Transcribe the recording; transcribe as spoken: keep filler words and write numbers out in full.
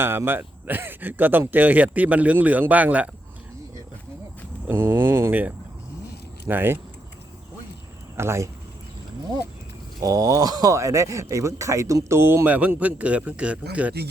มา ก็ต้องเจอเห็ดที่มันเหลืองๆบ้างละ อืมเนี่ย ไหน อะไร อ๋อไอ้นี่ไอ้เพิ่งไข่ตุมๆอ่ะเพิ่งเพิ่งเกิดเพิ่งเกิดเพิ่งเกิด